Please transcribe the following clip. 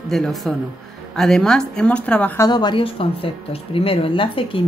del ozono. Además, hemos trabajado varios conceptos. Primero, enlace químico.